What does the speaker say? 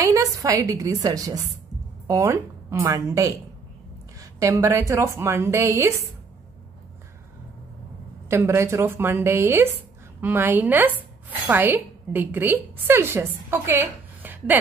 -5 degree Celsius on Monday. Temperature of Monday is -5 degree Celsius. Okay. Then